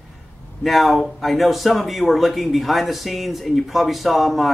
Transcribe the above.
Now, I know some of you are looking behind the scenes and you probably saw